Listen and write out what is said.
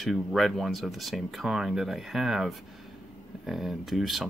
Two red ones of the same kind that I have and do something.